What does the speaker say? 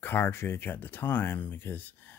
cartridge at the time, because